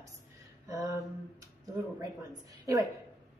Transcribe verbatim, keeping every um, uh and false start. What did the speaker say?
Um, the little red ones. Anyway,